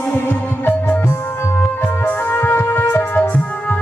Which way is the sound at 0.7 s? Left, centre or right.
Left.